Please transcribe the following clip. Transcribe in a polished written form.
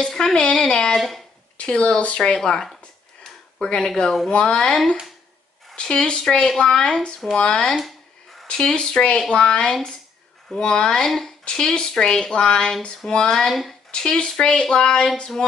Just come in and add two little straight lines. We're going to go 1, 2 straight lines, 1, 2 straight lines, 1, 2 straight lines, 1, 2 straight lines,